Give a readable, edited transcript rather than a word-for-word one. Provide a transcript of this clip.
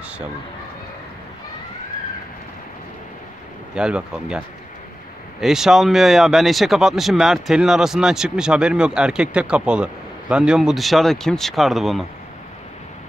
Maşallah. Gel bakalım gel. Eş almıyor ya. Ben eşe kapatmışım. Mert telin arasından çıkmış, haberim yok. Erkek tek kapalı. Ben diyorum bu dışarıda kim çıkardı bunu?